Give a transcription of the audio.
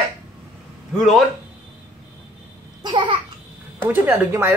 Hư đốn. Không chấp nhận được như mày.